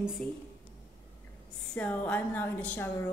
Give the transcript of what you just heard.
See? So I'm now in the shower room.